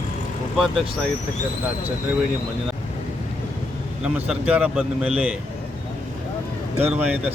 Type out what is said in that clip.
ಉಪಾಧ್ಯಕ್ಷರಾಗಿರ್ತಕ್ಕಂಥ ಚಂದ್ರವೇಣಿ ಮಂಜುನಾಥ್. ನಮ್ಮ ಸರ್ಕಾರ ಬಂದ ಮೇಲೆ ಗೌರವಾನ್ವಿತ.